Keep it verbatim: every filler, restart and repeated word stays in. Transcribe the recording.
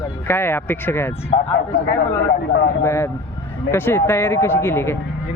काय आहे अपेक्षा काय आज? बर. कशी तयारी कशी केली काय?